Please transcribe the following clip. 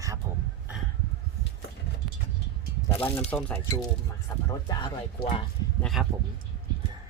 ครับผม แต่ว่าน้ำส้มสายชูหมักสับปะรดจะอร่อยกว่านะครับผม